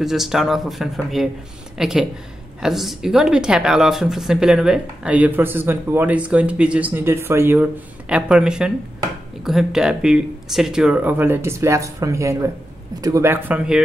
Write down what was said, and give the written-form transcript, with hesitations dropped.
To just turn off option from here. Okay, as you're going to be tap allow option for simple anyway, and your process is going to be what is going to be just needed for your app permission. You have to set your overlay display apps from here anyway. You have to go back from here.